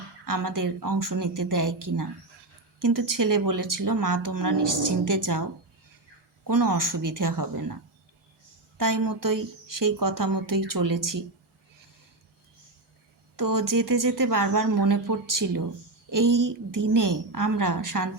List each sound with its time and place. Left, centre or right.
0.3 s speech: right
6.5 s speech: right
8.8 s speech: right
13.3 s speech: right